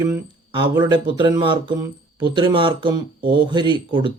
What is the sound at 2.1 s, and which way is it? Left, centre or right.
Speech, centre.